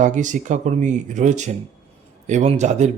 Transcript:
দাগি শিক্ষাকর্মী রয়েছেন এবং যাদের।